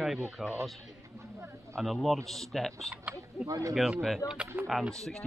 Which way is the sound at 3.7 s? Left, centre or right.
Centre.